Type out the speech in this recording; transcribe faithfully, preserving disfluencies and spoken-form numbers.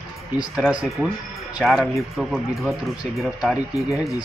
इस तरह से कुल चार अभियुक्तों को विधिवत रूप से गिरफ्तारी की गई है। जिस।